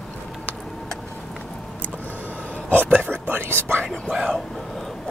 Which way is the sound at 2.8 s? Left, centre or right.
Right.